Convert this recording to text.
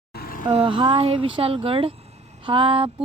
हा आहे विशालगड. हा.